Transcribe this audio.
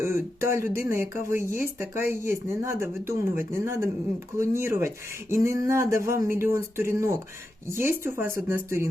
Та людина, яка ви є, така і є. Не треба видумувати, не треба клонувати і не треба вам мільйон сторінок. Є у вас одна сторінка.